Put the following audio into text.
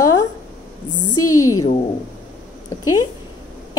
0. Okay.